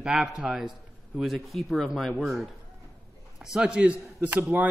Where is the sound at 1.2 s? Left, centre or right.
Centre.